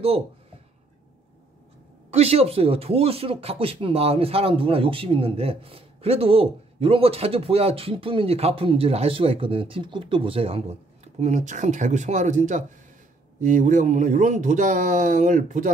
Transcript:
도 끝이 없어요. 좋을수록 갖고 싶은 마음이 사람 누구나 욕심이 있는데, 그래도 이런 거 자주 보야 진품인지 가품인지를 알 수가 있거든요. 뒷굽도 보세요. 한번 보면은 참 잘, 송화로 진짜 이 우리가 보면은 이런 도장을 보자.